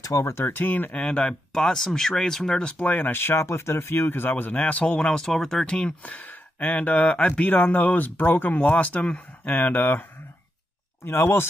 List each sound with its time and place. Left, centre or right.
0.2 s speech: left
1.0 s speech: centre
2.8 s speech: left
5.2 s speech: centre
5.8 s speech: left
11.1 s speech: left